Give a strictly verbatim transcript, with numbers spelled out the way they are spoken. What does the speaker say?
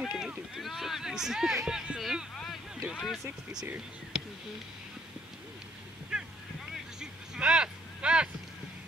Can you do three sixties? Hmm? Do three sixties here. Mm-hmm. Pass! Pass!